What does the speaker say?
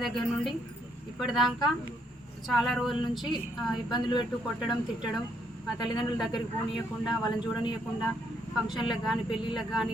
దగ్గర నుండి ఇప్పటిదాకా చాలా రోజుల నుంచి ఇబ్బందులు పెట్టు కొట్టడం, తిట్టడం, మా తల్లిదండ్రుల దగ్గరికి పోనీయకుండా, వాళ్ళని చూడనీయకుండా, ఫంక్షన్లకు కానీ పెళ్ళిళ్ళకి కానీ.